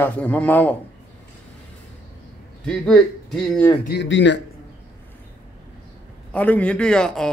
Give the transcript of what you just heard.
ဆိုရင်မမားပါဘူး။ဒီတွေ့ဒီမြင်ဒီအတိနဲ့အလုံးမြင်တွေ့ရအောင်။